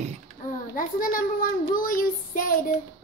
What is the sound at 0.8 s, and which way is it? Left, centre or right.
Child singing, left.